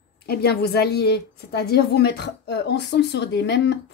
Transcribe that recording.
Eh bien, vous allier, c'est-à-dire vous mettre ensemble sur des mêmes